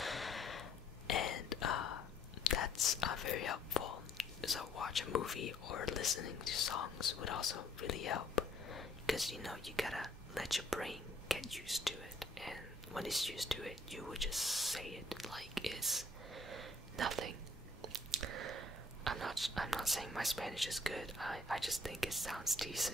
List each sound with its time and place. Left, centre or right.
0.6 s whispering: left
9.3 s speech: centre
16.4 s whispering: right
17.8 s chewing: right
19.4 s speech: centre